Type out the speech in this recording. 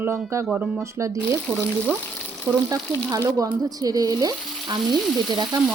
লঙ্কা, গরম মশলা দিয়ে ফোড়ন দিব। ফোড়নটা খুব ভালো গন্ধ ছেড়ে এলে আমি বেটে রাখা।